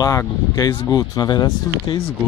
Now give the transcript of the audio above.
Lago, que é esgoto. Na verdade, isso tudo que é esgoto.